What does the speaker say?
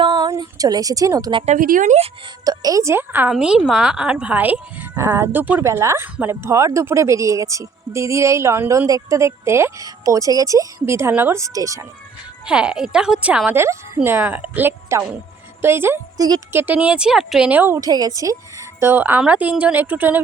চলে এসেছি নতুন একটা ভিডিও নিয়ে। তো এই যে আমি, মা আর ভাই দুপুরবেলা মানে ভর দুপুরে বেরিয়ে গেছি। দিদির এই লন্ডন দেখতে দেখতে পৌঁছে গেছি বিধাননগর স্টেশনে। হ্যাঁ, এটা হচ্ছে আমাদের লেক টাউন। তো এই যে টিকিট কেটে নিয়েছি আর ট্রেনেও উঠে গেছি। তো আমরা তিনজন একটু ট্রেনে।